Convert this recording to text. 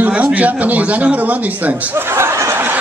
I'm Japanese. I know how to run these things.